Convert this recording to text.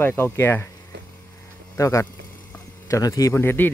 เก่าแก่ แต่ว่าก็เจ้าหน้าที่เพิ่นเฮ็ดดี